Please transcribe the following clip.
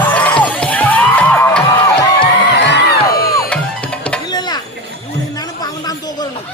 இல்ல இல்ல, இவனுக்கு நினைப்பு அவன் தான் தூக்கணும்.